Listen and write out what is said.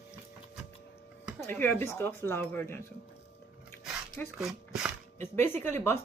If you're a Biscoff lover, then so it's good. It's basically.